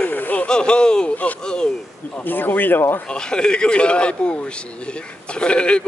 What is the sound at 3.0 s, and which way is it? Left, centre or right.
A man's voice, centre.